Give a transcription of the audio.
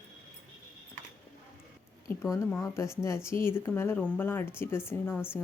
இப்போ வந்து மாவு பிசைஞ்சாச்சு. இதுக்கு மேலே ரொம்பலாம் அடித்து பிசையணும்னு அவசியம்.